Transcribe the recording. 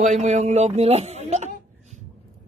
Buhay mo yung loob nila.